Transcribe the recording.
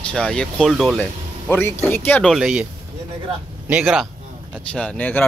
अच्छा, ये खोल ढोल है। और ये क्या ढोल है ये? ये नेगरा। नेगरा। हाँ। अच्छा, नेगरा।